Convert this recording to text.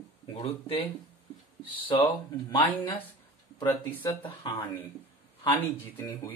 गुणित 100 माइनस प्रतिशत हानि, हानि जितनी हुई।